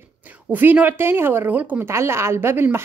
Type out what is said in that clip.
وفي نوع تاني هوريه لكم متعلق على الباب المحل.